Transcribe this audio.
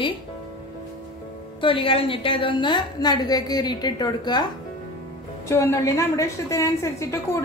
തൊലി കളഞ്ഞിട്ട് അതൊന്ന് നടുകെ കീറിയിട്ട് ഇട്ട് കൊടുക്കുക. ചുവന്നുള്ളി നമ്മുടെ ഇഷ്ടത്തിനനുസരിച്ചിട്ട്.